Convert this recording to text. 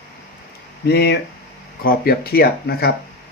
มีข้อเปรียบเทียบนะครับ